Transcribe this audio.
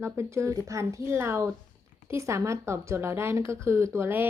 เราไปเจอผลิตภัณฑ์ที่สามารถตอบโจทย์เราได้นั่นก็คือตัวแรก